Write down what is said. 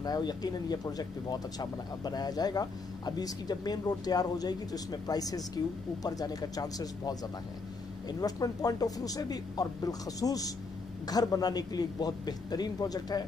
बनाया, यकीनन ये प्रोजेक्ट भी बहुत अच्छा बनाया जाएगा। अभी इसकी जब मेन रोड तैयार हो जाएगी तो इसमें प्राइसेस की ऊपर जाने का चांसेस बहुत ज़्यादा है, investment point of view से भी और बिलखसूस घर बनाने के लिए एक बहुत बेहतरीन प्रोजेक्ट है।